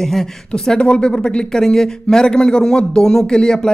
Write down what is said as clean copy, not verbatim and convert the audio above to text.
हैं। तो set wallpaper पर क्लिक करेंगे। मैं रेकमेंड करूंगा दोनों के लिए अप्लाई।